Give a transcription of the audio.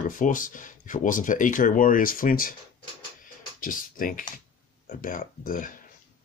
Force. If it wasn't for Eco Warriors Flint, just think about the